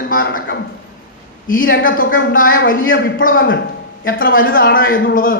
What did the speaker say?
ാരടക്കം ഈ രംഗത്തൊക്കെ ഉണ്ടായ വലിയ വിപ്ലവങ്ങൾ എത്ര വലുതാണ് എന്നുള്ളത്.